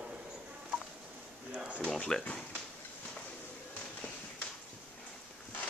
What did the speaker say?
They won't let me.